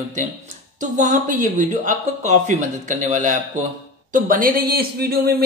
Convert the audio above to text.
होते हैं, तो वहां पे ये वीडियो आपको काफी मदद करने वाला है आपको। तो बने रहिए इस वीडियो में।